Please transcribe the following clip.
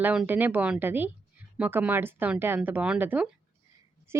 అలా ఉంటేనే బాగుంటుంది. ముఖం మాడుస్తూ ఉంటే అంత బాగుండదు. సో.